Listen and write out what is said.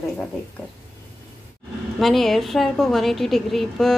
देखकर। मैंने air fryer को 180 डिग्री पर।